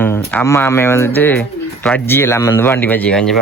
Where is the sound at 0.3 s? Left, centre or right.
Centre.